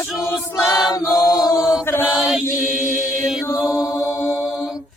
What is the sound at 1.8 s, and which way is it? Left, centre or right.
Mantra, left.